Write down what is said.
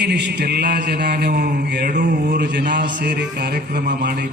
ಇಷ್ಟೆಲ್ಲ ಜನ ನೀವು ಎರಡೂ ಊರು ಜನ ಸೇರಿ ಕಾರ್ಯಕ್ರಮ ಮಾಡಿ.